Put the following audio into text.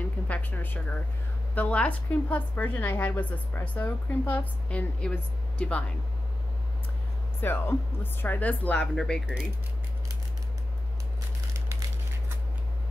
Confectioner's sugar. The last cream puffs version I had was espresso cream puffs, and it was divine. So let's try this Lavender Bakery.